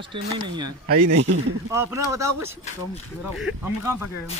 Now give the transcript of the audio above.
ही नहीं है। है ही नहीं। और अपना बताओ कुछ। तो हम कहाँ थके?